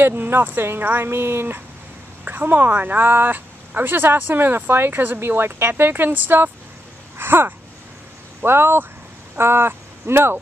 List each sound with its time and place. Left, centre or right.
0.0 s a woman's voice: right
2.2 s a woman's voice: right